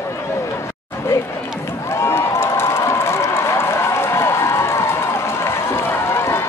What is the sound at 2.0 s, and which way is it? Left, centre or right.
Run, left.